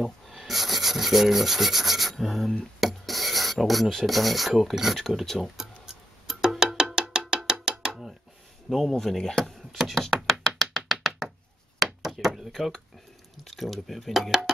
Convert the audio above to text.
It's very rusty. But I wouldn't have said Diet Coke is much good at all. Right, normal vinegar. Let's just get rid of the Coke. Let's go with a bit of vinegar.